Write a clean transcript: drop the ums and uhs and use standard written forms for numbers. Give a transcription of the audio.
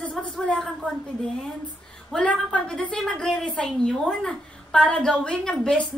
Tapos wala kang confidence. Wala kang confidence, eh magre-resign yun para gawin yung best.